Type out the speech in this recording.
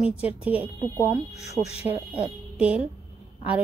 চামচের থেকে একটু কম সর্ষের তেল। আর।